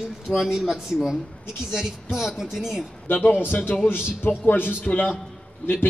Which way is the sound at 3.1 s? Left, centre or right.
Left.